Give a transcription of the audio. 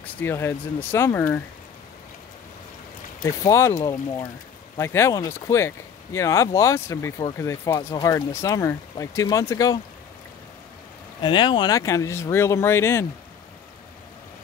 Steelheads in the summer, they fought a little more. Like that one was quick. You know, I've lost them before because they fought so hard in the summer, like 2 months ago. And that one, I kind of just reeled them right in.